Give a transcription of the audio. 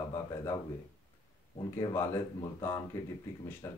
पैदा हुए। उनके वालिद मुल्तान के डिप्टी कमिश्नर।